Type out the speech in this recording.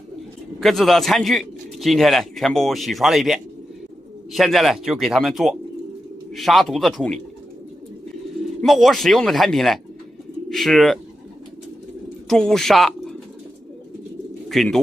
鸽子的餐具今天呢全部洗刷了一遍，现在呢就给他们做杀毒的处理。那么我使用的产品呢是朱砂菌毒。